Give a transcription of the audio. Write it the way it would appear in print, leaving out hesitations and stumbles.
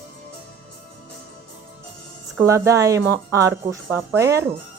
Складаємо аркуш паперу.